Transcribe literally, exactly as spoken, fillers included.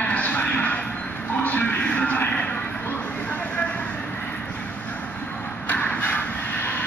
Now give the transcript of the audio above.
が閉まります。ご注意ください。